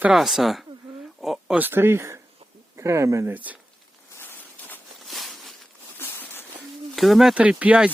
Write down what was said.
Траса Остріг Кременець. Кілометрів 5.